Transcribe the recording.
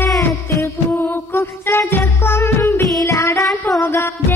പൂക്കും സജക്കൊമ്പിലാടാൻ പോകാം.